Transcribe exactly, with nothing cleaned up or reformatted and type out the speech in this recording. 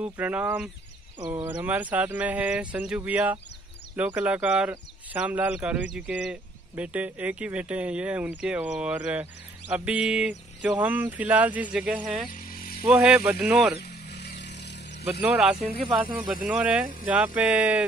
प्रणाम। और हमारे साथ में है संजू भैया, लोक कलाकार श्यामलाल कारोई जी के बेटे, एक ही बेटे हैं ये उनके। और अभी जो हम फिलहाल जिस जगह हैं वो है बदनौर। बदनौर आसींद के पास में बदनौर है, जहाँ पे।